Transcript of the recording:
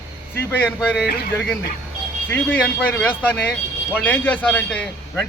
CBI enquiry వేయడం జరిగింది. CBI enquiry వేస్తానే వాళ్ళు ఏం చేశారంటే.